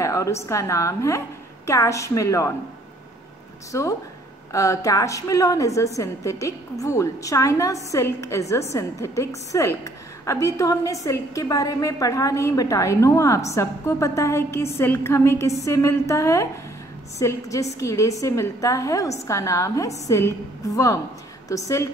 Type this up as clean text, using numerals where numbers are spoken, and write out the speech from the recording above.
और उसका नाम है cashmilon. So cashmilon is a synthetic wool. China silk is a synthetic silk. अभी तो हमने सिल्क के बारे में पढ़ा नहीं, but I know आप सबको पता है कि सिल्क हमें किससे मिलता है। सिल्क जिस कीड़े से मिलता है उसका नाम है सिल्क वर्म। तो सिल्क